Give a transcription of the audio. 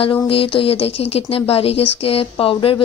लूँगी। तो ये देखें कितने बारीक इसके पाउडर।